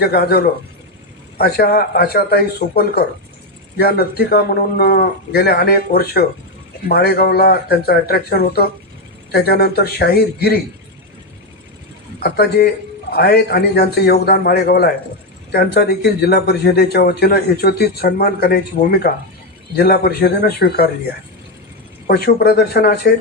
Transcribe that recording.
गाजवलं अशा आशाताई सोपलकर या नर्तिका म्हणून गेल्या अनेक वर्ष माळेगावला त्यांचं अट्रॅक्शन होतं. त्याच्यानंतर शाहीर गिरी आता जे आहेत आणि ज्यांचं योगदान माळेगावला आहे, त्यांचा देखील जिल्हा परिषदेच्या वतीनं यथोचित सन्मान करण्याची भूमिका जिल्हा परिषदेनं स्वीकारली आहे. पशु प्रदर्शन असेल.